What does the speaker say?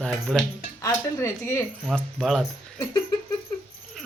ಸಾಕು ಬಿಡ. ಆತಲ್ರಿ ಹೆಚ್ಚಿಗೆ. ಮಸ್ತ್ ಭಾಳ ಆತು.